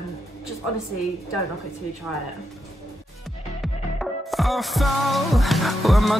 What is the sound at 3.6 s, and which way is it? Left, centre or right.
Music, centre.